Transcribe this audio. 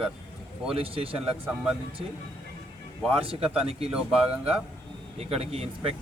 Police స్టేషన్లకు సంబంధించి వార్షిక తనిఖీలో భాగంగా ఇక్కడికి.